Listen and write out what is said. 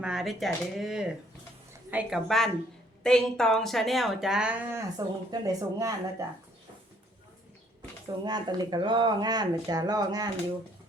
มาได้อจ้าเด้อ ให้กับบ้านเต็งตอง Channel จ้าส่งจังไดส่งงานแล้วจ้ะ ส่งงานตอนนี้ก็ล่องานแล้วจ้ะล่องานอยู่